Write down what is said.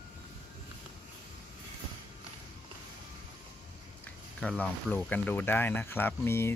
ก็ลองปลูกกันดูได้นะครับ มี